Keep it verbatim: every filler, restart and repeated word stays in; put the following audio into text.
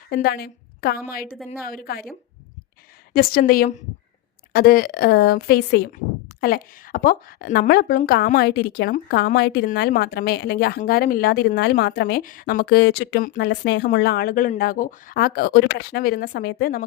എന്താണ്, കാമായിട്ട് തന്നെ ആ ഒരു കാര്യം ജസ്റ്റ് എന്ത് ചെയ്യും, അത് ഫേസ് ചെയ്യും, അല്ലേ? അപ്പോൾ നമ്മളെപ്പോഴും കാമായിട്ടിരിക്കണം. കാമായിട്ടിരുന്നാൽ മാത്രമേ, അല്ലെങ്കിൽ അഹങ്കാരമില്ലാതിരുന്നാൽ മാത്രമേ നമുക്ക് ചുറ്റും നല്ല സ്നേഹമുള്ള ആളുകളുണ്ടാകൂ. ആ ഒരു പ്രശ്നം വരുന്ന സമയത്ത് നമുക്ക്.